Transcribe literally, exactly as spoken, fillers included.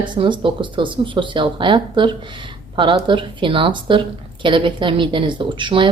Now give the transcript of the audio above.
Dokuz tılsım sosyal hayattır, paradır, finanstır. Kelebekler midenizde uçuşmaya.